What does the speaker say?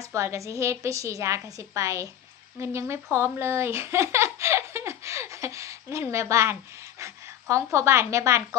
สปอร์ตก็สิเฮ็ดไปฉีดยาก็สิไป เงินยังไม่พร้อมเลย เงินแม่บ้าน ของพ่อบ้านแม่บ้าน